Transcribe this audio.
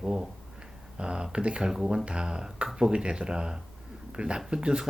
근데 결국은 다 극복이 되더라. 그리고 나쁜 뉴스가.